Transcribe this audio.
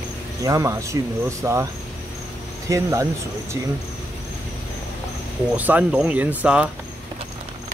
亚马逊河沙、天然水晶、火山熔岩沙。